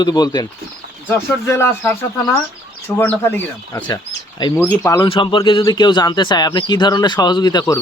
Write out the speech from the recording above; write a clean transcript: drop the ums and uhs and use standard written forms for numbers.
যদি বলতেন। যশোর জেলা, শার্শা থানা, সুবর্ণখালী গ্রাম। আচ্ছা, এই মুরগি পালন সম্পর্কে যদি কেউ জানতে চায় আপনি কি ধরনের সহযোগিতা করবেন?